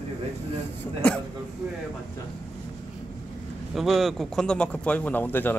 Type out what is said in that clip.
왜 손해라는 걸 후회해봤자. 왜 그 건담 마크 5 나온대잖아.